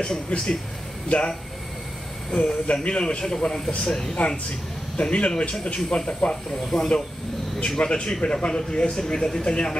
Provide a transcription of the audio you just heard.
Sono questi dal 1946, anzi dal 1954, da quando, 55, da quando Trieste è diventata italiana.